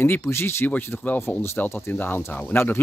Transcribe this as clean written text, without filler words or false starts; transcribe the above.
In die positie word je toch wel verondersteld dat in de hand te houden. Nou, dat